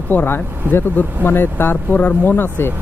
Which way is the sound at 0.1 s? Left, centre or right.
Left.